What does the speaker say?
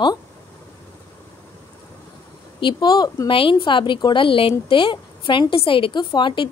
இப்போது main ஃபேப்ரிக்கோட length front சைடுக்கு 43.